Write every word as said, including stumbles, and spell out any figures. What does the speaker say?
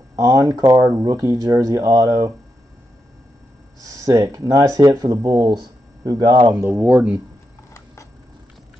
On-card rookie jersey auto. Sick. Nice hit for the Bulls. Who got him? The Warden.